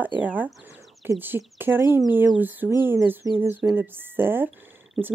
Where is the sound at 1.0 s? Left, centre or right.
Right.